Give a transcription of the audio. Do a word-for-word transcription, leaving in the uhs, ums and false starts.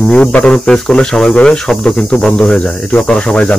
Mute বাটনে press করলে স্বাভাবিকভাবে শব্দ কিন্তু বন্ধ হয়ে যায়, এটিও আপনারা সবাই জানেন।